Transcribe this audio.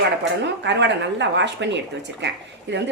கருவாடை போடணும். கருவாடை நல்லா வாஷ் பண்ணி எடுத்து வச்சுருக்கேன். இதை வந்து